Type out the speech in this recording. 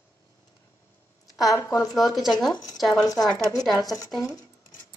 आप कॉर्नफ्लोर की जगह चावल का आटा भी डाल सकते हैं।